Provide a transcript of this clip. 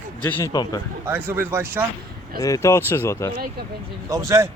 10 pompek. A jak zrobię 20? To 3 złote. Kolejka będzie. Dobrze?